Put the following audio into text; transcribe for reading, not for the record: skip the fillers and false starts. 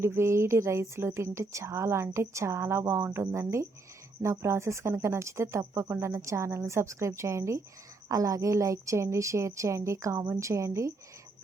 వేడి రైస్లో తింటే చాలా అంటే చాలా బాగుంటుందండి. నా ప్రాసెస్ కనుక నచ్చితే తప్పకుండా నా ఛానల్ని సబ్స్క్రైబ్ చేయండి. అలాగే లైక్ చేయండి, షేర్ చేయండి, కామెంట్ చేయండి.